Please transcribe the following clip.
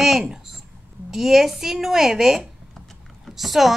Menos 19 son.